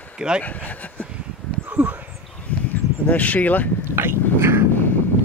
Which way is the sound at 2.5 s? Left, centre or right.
Left.